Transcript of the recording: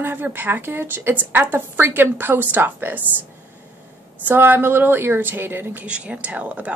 Have your package? It's at the freaking post office. So I'm a little irritated, in case you can't tell, about